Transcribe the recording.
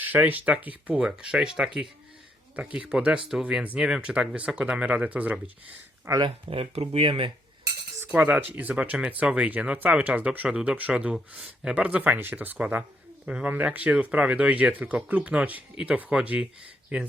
6 takich półek, 6 takich podestów, więc nie wiem, czy tak wysoko damy radę to zrobić. Ale próbujemy składać i zobaczymy, co wyjdzie. No cały czas do przodu, do przodu. Bardzo fajnie się to składa. Powiem wam, jak się do wprawy dojdzie, tylko klupnąć i to wchodzi, więc